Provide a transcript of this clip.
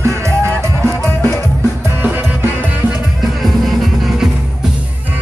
(no speech)